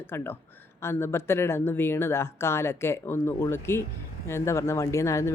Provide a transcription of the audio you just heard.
കണ്ടോ, അന്ന് ബർത്ത്ഡേയുടെ അന്ന് വീണതാ, കാലൊക്കെ ഒന്ന് ഉളുക്കി. എന്താ പറയുക, വണ്ടിയിൽ നിന്നായിരുന്നു.